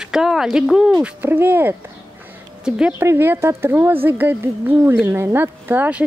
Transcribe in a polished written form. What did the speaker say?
Лягуш, привет! Тебе привет от Розы Габибуллиной, Наташи.